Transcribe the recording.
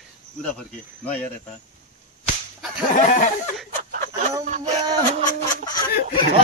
उता फर्के, नहेर यता।